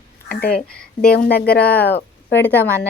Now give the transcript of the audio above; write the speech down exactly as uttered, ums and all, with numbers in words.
అంటే దేవుని దగ్గర పెడతాం అన్న.